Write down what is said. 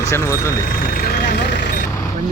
Machine పోతుంది.